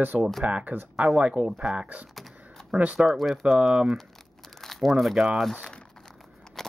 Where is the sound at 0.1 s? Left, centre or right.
Right.